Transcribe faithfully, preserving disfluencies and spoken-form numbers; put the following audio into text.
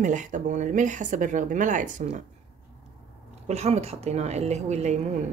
الملح تبعون، الملح حسب الرغبة، ملعقة سماق، والحامض حطيناه اللي هو الليمون.